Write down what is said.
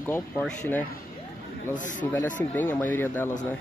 Igual o Porsche, né? Elas envelhecem bem, a maioria delas, né?